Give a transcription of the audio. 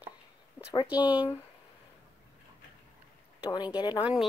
It's working. Don't want to get it on me.